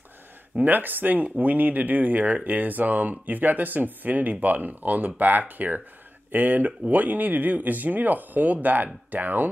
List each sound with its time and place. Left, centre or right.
0.6 s speech: right